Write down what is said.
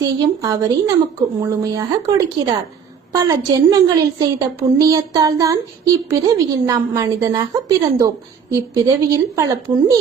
அவரே நமக்கு முழுமையாக கொடுக்கிறார். பல ஜென்மங்களில் செய்த புண்ணியத்தால் தான் இப்பிறவியில் நாம் மனிதனாக பிறந்தோம். இப்பிறவியில் பல புண்ணிய